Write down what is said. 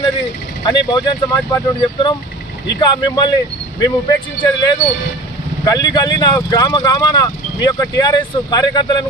అని బహుజన్ సమాజ్ పార్టీ నుండి చెప్తున్నాం. ఇక మిమ్మల్ని మేము ఉపేక్షించేది లేదు. గల్లీ గల్లీన గ్రామ గ్రామాన మీ యొక్క టీఆర్ఎస్ కార్యకర్తలను.